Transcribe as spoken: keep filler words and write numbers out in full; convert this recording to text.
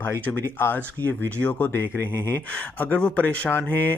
भाई जो मेरी आज की ये वीडियो को देख रहे हैं, अगर वो परेशान हैं।